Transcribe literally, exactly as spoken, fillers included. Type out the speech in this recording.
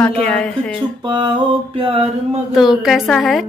के आए हैं। छुपाओ प्यार मगर। तो कैसा है?